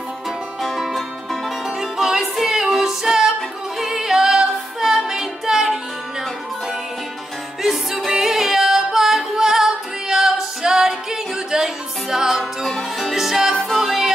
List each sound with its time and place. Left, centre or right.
0.6 s music: centre
7.6 s music: centre
12.6 s music: centre
13.1 s music: centre